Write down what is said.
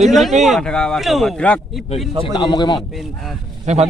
Filipin. Warga Madrak. Sing tak omongke mau. Sing.